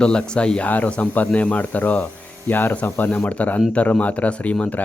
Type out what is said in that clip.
1 ಲಕ್ಷ ಯಾರು ಸಂಪಾದನೆ ಮಾಡ್ತಾರೋ ಅಂಥವ್ರು ಮಾತ್ರ ಶ್ರೀಮಂತರ.